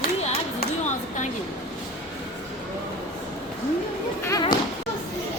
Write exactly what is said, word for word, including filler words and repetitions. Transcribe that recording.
Duyuyor abi, duymazlıktan geliyor.